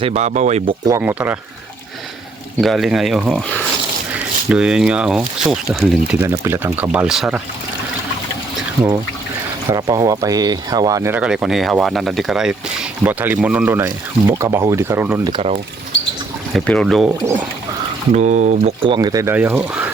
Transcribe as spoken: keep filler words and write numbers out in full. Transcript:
Sa ibabaw ay bukwang o tara. Galing ay oh. Doon nga oh. Sus, lintigan na pilatang kabalsa ra. Oh. Tara pa huwa pa hawan nira kali kon hawanan na di karait. Buat halimonon doon ay kabaho di karon doon di karaw. Eh, pero do do bukwang kita daya ho.